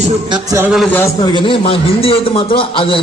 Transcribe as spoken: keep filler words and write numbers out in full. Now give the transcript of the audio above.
Maths ఎలాగోలా చేస్తున్నారు కానీ మా హిందీ అయితే మాత్రం అది.